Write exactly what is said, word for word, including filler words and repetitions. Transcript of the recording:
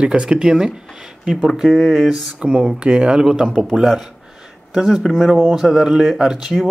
Que tiene y por qué es como que algo tan popular. Entonces primero vamos a darle archivo.